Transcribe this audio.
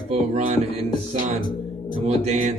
Run in the sun, and we'll dance.